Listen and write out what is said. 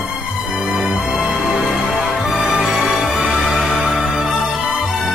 (no speech)